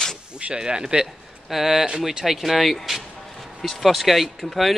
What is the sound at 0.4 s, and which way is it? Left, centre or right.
Speech, centre.